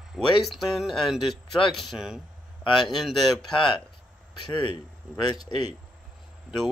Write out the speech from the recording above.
Wasting and destruction are in their path. Period. Verse 8. The